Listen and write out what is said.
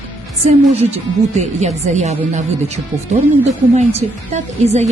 Це можуть бути як заяви на видачу повторних документів, так і заяви.